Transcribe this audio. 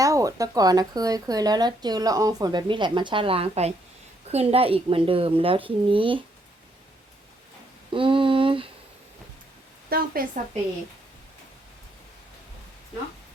วแต่ก่อนนะเคยแล้วเจอละอองฝนแบบนี้แหละมันชะล้างไป ขึ้นได้อีกเหมือนเดิมแล้วทีนี้ ต้องเป็นสเปรย์ เนาะ